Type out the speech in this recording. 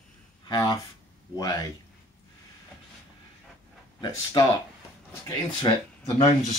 Halfway. Let's start. Let's get into it. The gnomes are